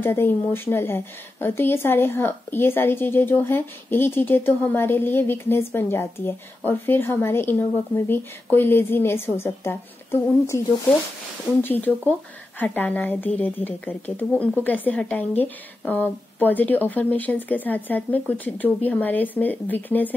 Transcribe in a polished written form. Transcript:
ज़्यादा इमोशनल है। तो ये सारी चीज़ें जो है, यही चीज़ें तो हमारे लिए वीकनेस बन जाती है और फिर हमारे इनर वर्क में भी कोई लेजीनेस हो सकता है। तो उन चीज़ों को हटाना है धीरे धीरे करके। तो वो उनको कैसे हटाएंगे? पॉजिटिव अफर्मेशंस के साथ साथ में कुछ जो भी हमारे इसमें वीकनेस है।